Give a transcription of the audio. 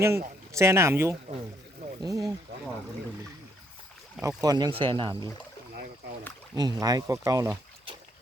ยังแช่น้ำอยู่ เออ เอาก้อนยังแช่น้ำอยู่ หลายกว่าเก่าเหรอ